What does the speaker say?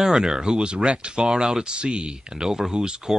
Mariner who was wrecked far out at sea, and over whose corpse.